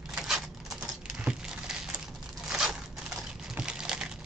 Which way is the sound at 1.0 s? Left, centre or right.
Centre.